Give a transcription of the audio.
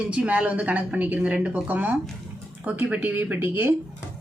Inch மேலே வந்து கணக்கு பண்ணிக்கிறோங்க ரெண்டு பக்கமும் கொக்கி பட்டி வி பட்டிக்கு.